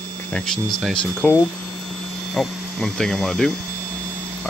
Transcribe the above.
Connection's nice and cold. Oh, one thing I want to do.